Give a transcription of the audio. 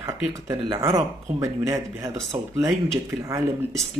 حقيقة العرب هم من ينادي بهذا الصوت، لا يوجد في العالم الإسلامي.